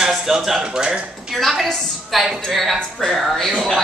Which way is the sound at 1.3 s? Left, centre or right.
Centre.